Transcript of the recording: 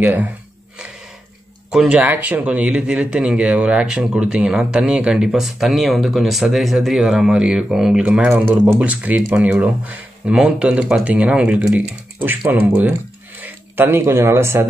கொஞ்சம் ஆக்ஷன் கொஞ்சம் இழுத்து இழுத்து நீங்கள் ஒரு ஆக்ஷன் கொடுத்தீங்கன்னா தண்ணியை கண்டிப்பாக தண்ணியை வந்து கொஞ்சம் சதறி சதறி வர மாதிரி இருக்கும். உங்களுக்கு மேலே வந்து ஒரு பபுள்ஸ் க்ரியேட் பண்ணிவிடும். இந்த மவுத் வந்து பார்த்தீங்கன்னா உங்களுக்கு இப்படி புஷ் பண்ணும்போது தண்ணி கொஞ்சம் நல்லா.